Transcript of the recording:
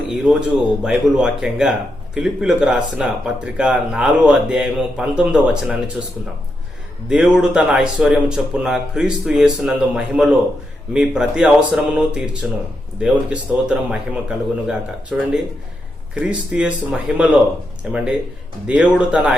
ఈరోజు బైబిల్ వాక్యంగా ఫిలిప్పీయులకు రాసిన పత్రిక 4వ అధ్యాయము 19వ వచనాన్ని చూసుకుందాం. దేవుడు తన ఐశ్వర్యం చొప్పున క్రీస్తు యేసునందు మహిమలో మీ ప్రతి అవసరమును తీర్చును. దేవునికి స్తోత్రం, మహిమ కలుగునుగాక. చూడండి, క్రీస్తు యేసు మహిమలో ఏమండి, దేవుడు తన